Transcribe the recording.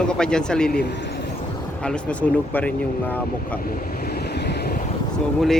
Ka pa dyan sa lilim, halos masunog pa rin yung mukha mo. So muli.